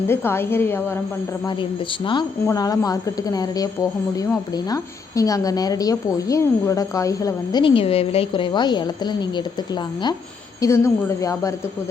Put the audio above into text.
வந்து காய்கறி வியாபாரம் பண்ணுற மாதிரி இருந்துச்சுன்னா உங்களால் மார்க்கெட்டுக்கு நேரடியாக போக முடியும் அப்படின்னா நீங்கள் அங்கே நேரடியாக போய் உங்களோட காய்களை வந்து நீங்கள் விலை குறைவாக ஏலத்தில் நீங்கள் எடுத்துக்கலாங்க. இது வந்து உங்களோட வியாபாரத்துக்கு.